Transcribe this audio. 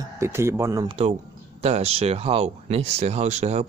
ពិធីបុណ្យអុំទូក 的时候 នេះ 时候 时候។